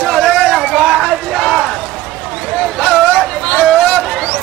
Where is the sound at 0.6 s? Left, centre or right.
Centre.